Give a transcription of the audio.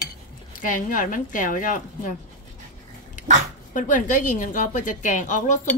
แก๋งยอดมันแก๋วเจ้า เนี่ย เปื้อนๆ เกยกิ๋นกั๋นก่อ เปิ้นจะแก๋งออกรส